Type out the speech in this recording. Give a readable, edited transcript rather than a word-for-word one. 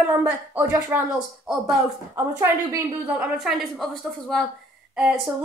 Lambert or Josh Randalls or both. I'm going to try and do Bean Boozled. I'm going to try and do some other stuff as well. So.